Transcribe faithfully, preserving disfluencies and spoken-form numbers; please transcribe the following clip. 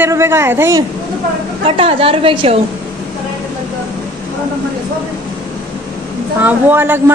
रुपए का आया था ये कट्टा, हजार रुपए के। हाँ वो अलग।